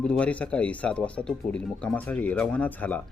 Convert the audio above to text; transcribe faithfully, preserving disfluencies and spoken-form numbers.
बुधवारी सकाळी सात वाजता तो पुढील मुक्कामासाठी रवाना झाला.